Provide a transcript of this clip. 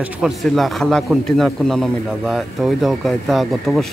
Test করছিলা, কালা container কুনানো মিলা যায়। তো ওই দেখউক্কা, ইটা গত বছর।